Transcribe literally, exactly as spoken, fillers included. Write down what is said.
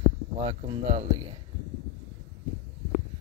Vakuumda haligi.